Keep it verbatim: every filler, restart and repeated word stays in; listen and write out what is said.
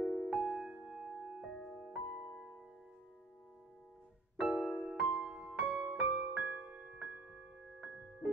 (no speech)